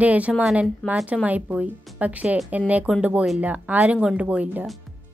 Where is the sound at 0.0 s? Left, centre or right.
Right.